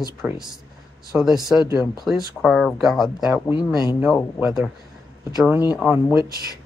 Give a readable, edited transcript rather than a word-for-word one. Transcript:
His priests. So they said to him, "Please inquire of God, that we may know whether the journey on which